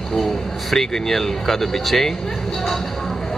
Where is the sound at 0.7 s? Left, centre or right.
Centre.